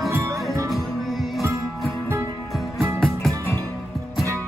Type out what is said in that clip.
Thing for me.